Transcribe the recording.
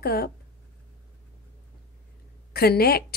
Up. Connect.